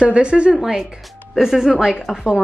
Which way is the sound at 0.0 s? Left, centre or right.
Right.